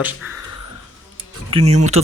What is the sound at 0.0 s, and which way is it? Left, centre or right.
Speech, centre.